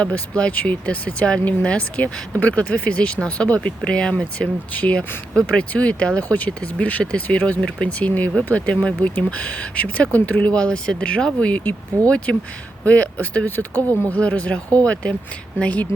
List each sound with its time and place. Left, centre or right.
0.0 s speech: centre
4.4 s speech: left
13.4 s speech: left